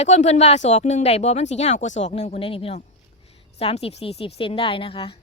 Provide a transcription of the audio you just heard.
ายคนเพิ่นว่าศอกหนึ่งได้บ่มันสิยาวกว่าศอกหนึ่งพุ่นได้นี่พี่น้อง30-40 เซนได้นะคะ